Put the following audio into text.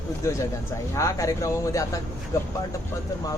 उद्योजकांचा. ह्या कार्यक्रमामध्ये आता गप्पा टप्पा तर मारू.